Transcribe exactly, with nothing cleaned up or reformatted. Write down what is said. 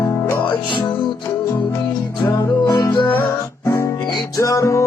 রয় শুধু নির্জনতা, নির্জন।